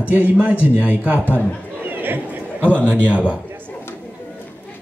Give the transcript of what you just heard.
Ati imagine aika pano. Abanani aba.